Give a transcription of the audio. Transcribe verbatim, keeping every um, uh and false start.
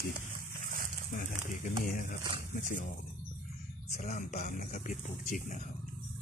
มาทางพีก็มีนะครับมันสิออก สลามปามนะครับพิษผูกจิกนะครับ